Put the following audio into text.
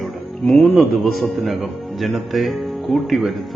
3 ദിവസത്തിനകം ജനത്തെ കൂട്ടിവരുത്തും.